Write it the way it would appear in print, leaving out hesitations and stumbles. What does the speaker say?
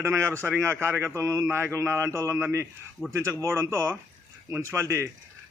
గారు సరిగా కార్యకర్తలను, నాయకులను, అలాంటి వాళ్ళందరినీ గుర్తించకపోవడంతో మున్సిపాలిటీ